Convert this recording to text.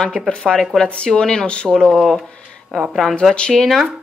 Anche per fare colazione, non solo a pranzo, a cena.